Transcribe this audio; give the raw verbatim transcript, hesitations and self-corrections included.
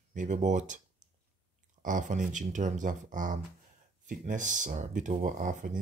maybe about half an inch in terms of um, thickness, or a bit over half an inch.